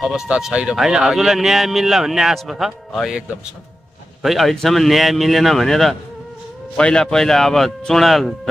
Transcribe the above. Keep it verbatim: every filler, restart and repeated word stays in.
अवस्था छैन। होइन, हजुरलाई न्याय मिल्ला भन्ने आश छ? एकदम छ। खै अहिलेसम्म न्याय मिलेन भनेर पहिला पहिला अब चुनाव।